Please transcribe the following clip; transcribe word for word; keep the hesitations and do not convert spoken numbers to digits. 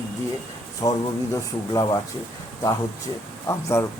দিয়ে সর্ববিধ সুখলাভ আছে, তা হচ্ছে আপনার।